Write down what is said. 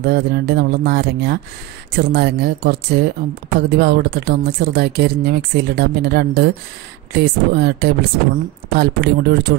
അതിനുവേണ്ടി നമ്മൾ നാരങ്ങ, ചെറുനാരങ്ങ കുറച്ച് പകുതി ഭാഗം എടുത്തിട്ടൊന്ന് ചെറുതാക്കി അരിഞ്ഞ് മിക്സിയിലിടാം. പിന്നെ 2 ടേബിൾ സ്പൂൺ പാൽപ്പൊടിയും കൂടി ഒഴിച്ചു.